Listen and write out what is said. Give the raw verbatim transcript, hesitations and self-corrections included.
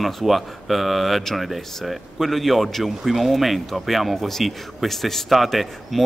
Una sua eh, ragione d'essere. Quello di oggi è un primo momento, apriamo così quest'estate molto